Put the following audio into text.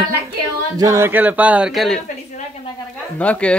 Yo no sé qué le pasa a Arkelly. Felicidad que anda cargando. No, es que